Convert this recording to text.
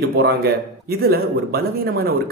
போறாங்க. இதுல ஒரு பலவீனமான ஒரு